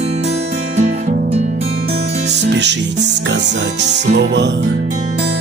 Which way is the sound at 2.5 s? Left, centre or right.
Right.